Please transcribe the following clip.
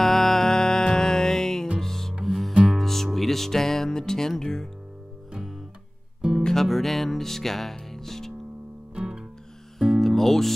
The sweetest and the tender are covered and disguised. The most